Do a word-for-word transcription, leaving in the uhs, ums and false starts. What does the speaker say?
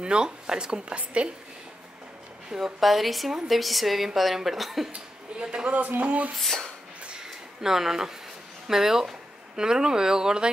No, parezco un pastel. Me veo padrísimo. Debbie sí se ve bien padre, en verdad. Y yo tengo dos moods. No, no, no. Me veo... Número uno, me veo gorda.